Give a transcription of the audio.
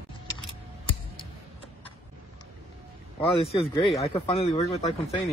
Wow, this feels great. I could finally work without complaining.